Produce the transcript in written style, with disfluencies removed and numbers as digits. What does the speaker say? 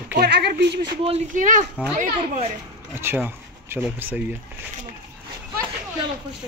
और अगर बीच में से बॉल निकली ना, हाँ। तो एक और बार है। अच्छा चलो फिर सही है। चलो।